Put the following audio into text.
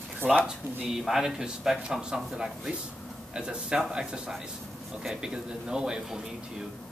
Plot the magnitude spectrum something like this as a self-exercise, okay, because there's no way for me to